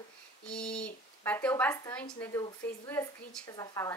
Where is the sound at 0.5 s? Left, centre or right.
Centre.